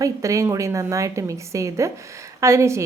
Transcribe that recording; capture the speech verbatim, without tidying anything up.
അപ്പോൾ ഇത്രയും കൂടി നന്നായിട്ട് മിക്സ് ചെയ്ത് അതിന് ശേഷം.